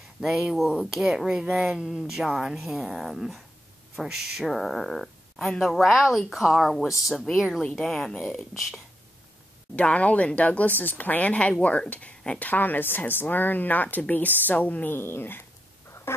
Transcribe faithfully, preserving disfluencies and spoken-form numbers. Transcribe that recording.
They will get revenge on him, for sure. And the rally car was severely damaged. Donald and Douglas's plan had worked, and Thomas has learned not to be so mean.